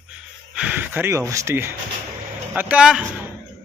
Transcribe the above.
ಕರೆಯುವ ಫಸ್ಟಿಗೆ. ಅಕ್ಕ.